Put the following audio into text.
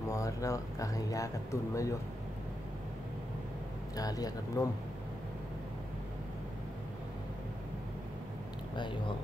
หมอเลาก็ให้ยากระตุ้นมาอยู่ ยาเรียกน้ำนม มาอยู่ห้อง